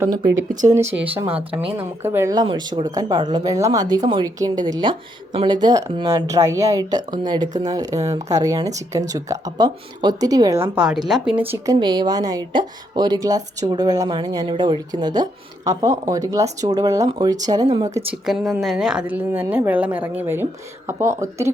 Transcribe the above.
ഒന്ന് പിടിപ്പിച്ചതിന് ശേഷം മാത്രമേ നമുക്ക് വെള്ളം ഒഴിച്ചു കൊടുക്കാൻ പാടുള്ളൂ. വെള്ളം അധികം ഒഴിക്കേണ്ടതില്ല. നമ്മളിത് ഡ്രൈ ആയിട്ട് ഒന്ന് എടുക്കുന്ന കറിയാണ് ചിക്കൻ ചുക്ക. അപ്പോൾ ഒത്തിരി വെള്ളം പാടില്ല. പിന്നെ ചിക്കൻ വേവാനായിട്ട് ഒരു ഗ്ലാസ് ചൂടുവെള്ളമാണ് ഞാനിവിടെ ഒഴിക്കുന്നത്. അപ്പോൾ ഒരു ഗ്ലാസ് ചൂടുവെള്ളം ഒഴിച്ചാൽ നമുക്ക് ചിക്കനിൽ നിന്ന് തന്നെ അതിൽ നിന്ന് തന്നെ വെള്ളം ഇറങ്ങി വരും. അപ്പോൾ ഒത്തിരി